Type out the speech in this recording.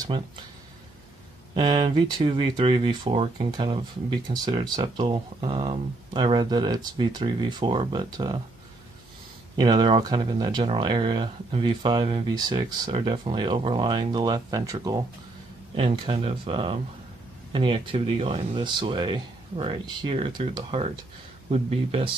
And V2, V3, V4 can kind of be considered septal. I read that it's V3, V4, but you know, they're all kind of in that general area. And V5 and V6 are definitely overlying the left ventricle, and kind of any activity going this way right here through the heart would be best.